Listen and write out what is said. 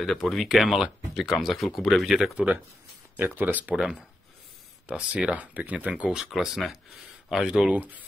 Jde pod víkem, ale říkám, za chvilku bude vidět, jak to jde spodem. Ta síra, pěkně ten kouř klesne až dolů.